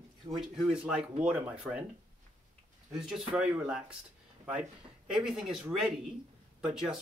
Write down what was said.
Who is like water, my friend, who's just very relaxed, right? Everything is ready, but just